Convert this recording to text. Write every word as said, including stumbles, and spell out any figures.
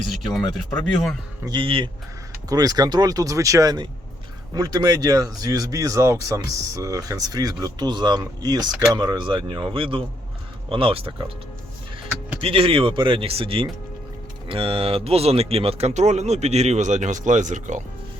Тисяч кілометрів пробігу її. Круїз-контроль тут звичайний. Мультимедіа з U S B, з A U X, з hands-free, з Bluetooth і з камерою заднього виду. Вона ось така тут. Підігріви передніх сидінь, е, двозонний клімат-контроль, ну і підігріви заднього скла і дзеркал.